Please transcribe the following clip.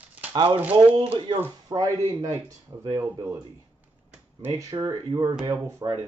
I would hold your Friday night availability. Make sure you are available Friday.